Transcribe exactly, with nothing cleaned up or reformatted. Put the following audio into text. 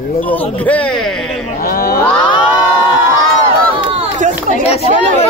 Okay.